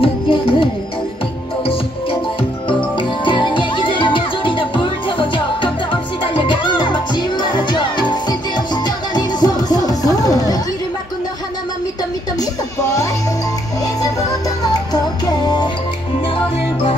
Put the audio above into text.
느껴 돼. 너를 믿고 싶게 돼. 다른 얘기들은 모조리 다 불태워줘. 겁도 없이 달려가는 날 막지 말아줘. 쓸데없이 떠다니는 소문 소문 소문. 내 귀를 막고 너 하나만 믿어 믿어 믿어 boy. 이제부터 어떻게 너를 봐.